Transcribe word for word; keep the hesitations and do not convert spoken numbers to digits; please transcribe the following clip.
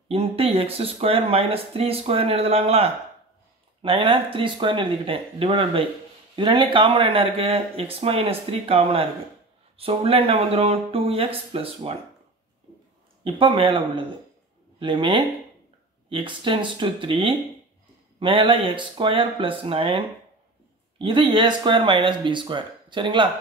into x square minus three ஸ்கொயர்னு எழுதலாங்களா? நைனை three ஸ்கொயர்னு எழுதிக்கிட்டேன். Divided by, இது ரெண்டுலேயும் காமனாக என்ன இருக்குது? X minus three காமனாக இருக்குது. ஸோ உள்ள என்ன வந்துடும்? Two X plus one. இப்போ மேலே உள்ளது limit x tends to three, மேலே X square plus nine, இது a square minus b square, சரிங்களா?